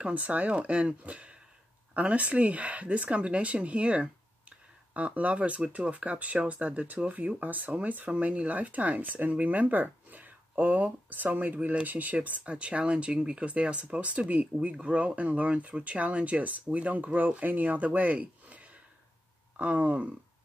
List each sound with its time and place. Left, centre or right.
0.0 s speech: right